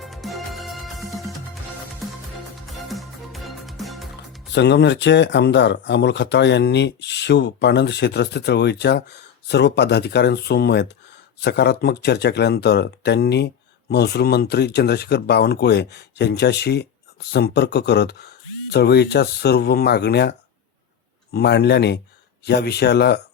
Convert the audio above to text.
संगमनेरचे आमदार अमोल खताळ यांनी शिवपाणंद शेतरस्ते चळवळीच्या सर्व पदाधिकाऱ्यांसमवेत सकारात्मक चर्चा केल्यानंतर त्यांनी महसूल मंत्री चंद्रशेखर बावनकुळे यांच्याशी संपर्क करत चळवळीच्या सर्व मागण्या मांडल्याने या विषयाला.